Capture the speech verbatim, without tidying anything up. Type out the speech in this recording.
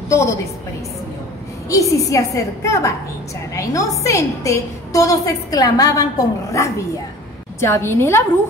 Todo desprecio. Y si se acercaba hecha la inocente, todos exclamaban con rabia: Ya viene la bruja.